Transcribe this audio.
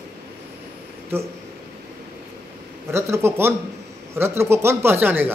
तो रत्न को कौन पहचानेगा?